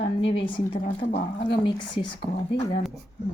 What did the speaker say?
అన్నీ వేసిన తర్వాత బాగా మిక్స్ చేసుకోవాలి. ఇలా.